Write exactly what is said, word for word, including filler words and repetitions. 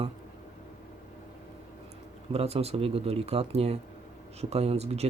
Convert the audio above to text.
Wracam sobie go delikatnie, szukając, gdzie.